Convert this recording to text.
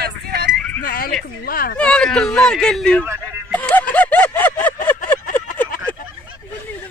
ما عليك الله، ما عليك الله قال لي.